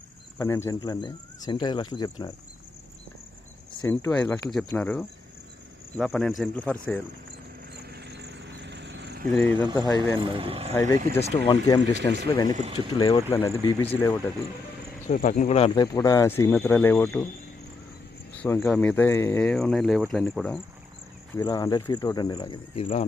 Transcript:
12 సెంట్లు అండి. సెంటు 5 లక్షలు చెప్తున్నారు. సెంటు 5 లక్షలు చెప్తున్నారు. ఇలా 12 సెంట్లు ఫర్ సేల్. ఇదంతా హైవే అన్నమాట. ఇది హైవేకి జస్ట్ 1 km డిస్టెన్స్లో ఇవన్నీ కూడా చుట్టూ లేఅవుట్లు అనేది బీబీజీ లేఅవుట్ అది. సో ఈ పక్కన కూడా అటువైపు కూడా సీమిత్ర లేఅవుట్. సో ఇంకా మిగతా ఏ ఉన్నాయి లేఅవుట్లు అన్నీ కూడా. ఇలా 100 ఫీట్ రోడ్ అండి. ఇలా.